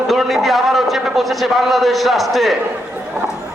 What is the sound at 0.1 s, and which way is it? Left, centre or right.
A man's voice, centre.